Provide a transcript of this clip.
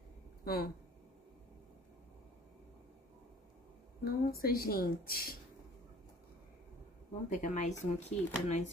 Ó. Nossa, gente. Vamos pegar mais um aqui pra nós.